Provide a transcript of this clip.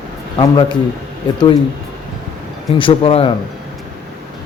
আমরা কি এতই হিংসপরায়ণ?